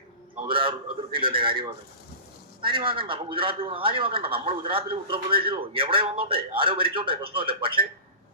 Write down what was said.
സമുദ്ര അതിർത്തിയിലല്ലേ കാര്യമാക്കണ്ട, കാര്യമാക്കണ്ട. അപ്പൊ ഗുജറാത്തിൽ വന്ന് കാര്യമാക്കണ്ട. നമ്മൾ ഗുജറാത്തിലോ ഉത്തർപ്രദേശിലോ എവിടെ വന്നോട്ടെ, ആരോ ഭരിച്ചോട്ടെ, പ്രശ്നമില്ല. പക്ഷെ